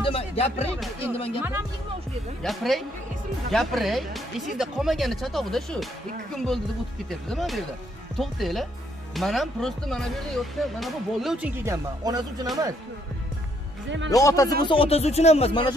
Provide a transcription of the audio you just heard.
Man gapiray, endi man gapiray. Man ham 23 dedim. Gapiray. Gapiray. Esingizda qolmagani chatog'ida shu. 2 kun bo'ldi deb o'tib ketyapti mana bu yerda. To'xtanglar. Man ham просто mana bu yerda yotgan mana bu bolalar uchun kelganman. Onasi uchun emas. Yo otasi bo'lsa otasi uchun ham emas. Mana shu.